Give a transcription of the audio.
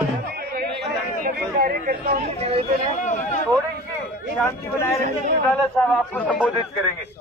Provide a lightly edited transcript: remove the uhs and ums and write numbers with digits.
सभी कार्यकर्ताओं से निवेदन है, थोड़ी सी शांति बनाए रखें। चौटाला साहब आपको संबोधित करेंगे।